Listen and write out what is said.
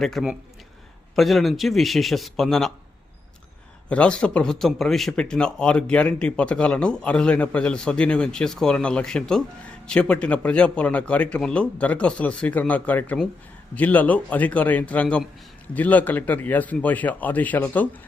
కార్యక్రమం ప్రజల నుంచి విశేష స్పందన. రాష్ట్ర ప్రభుత్వం ప్రవేశపెట్టిన 6 గ్యారంటీ పథకాలను అర్హులైన ప్రజలు సద్వినియోగం చేసుకోవాలన్న లక్ష్యంతో చేపట్టిన ప్రజాపాలన కార్యక్రమంలో దరఖాస్తుల స్వీకరణ కార్యక్రమం జిల్లాలో అధికార యంత్రాంగం, జిల్లా కలెక్టర్ యాస్మిన్ బాషా ఆదేశాలతో.